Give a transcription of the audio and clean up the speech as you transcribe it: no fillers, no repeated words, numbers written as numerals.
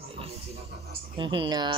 No.